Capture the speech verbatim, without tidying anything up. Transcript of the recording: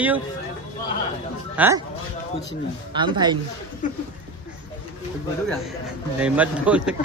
You? हाँ? कुछ नहीं। I am fine. बोलूँ क्या? नहीं, मत बोल।